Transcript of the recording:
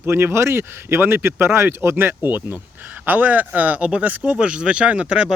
Вгорі, і вони підпирають одне одну. Але обов'язково ж, звичайно, треба.